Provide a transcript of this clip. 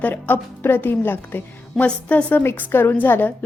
तर अप्रतिम लागते. मस्त असं मिक्स करून झालं.